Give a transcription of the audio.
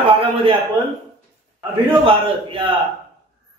भागामध्ये आपण अभिनव भारत या.